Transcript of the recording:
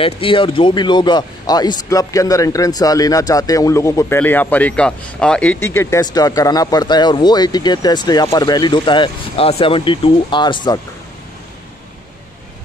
बैठती है। और जो भी लोग इस क्लब के अंदर एंट्रेंस लेना चाहते हैं उन लोगों को पहले यहाँ पर एक ATK test कराना पड़ता है और वो ATK test यहाँ पर वैलिड होता है 72 आवर्स तक।